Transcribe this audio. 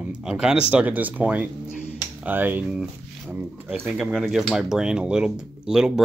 I'm kind of stuck at this point. I think I'm going to give my brain a little break.